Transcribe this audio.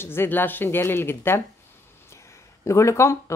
تزيد la chaîne ديالي لقدام. نقول لكم.